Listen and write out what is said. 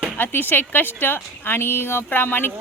अतिशय कष्ट आणि प्रामाणिक.